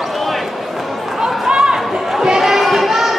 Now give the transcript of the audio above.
10-91.